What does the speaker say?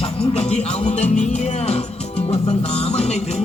ฉันก็ที่เอาแต่เมีย วาสนามันไม่ถึง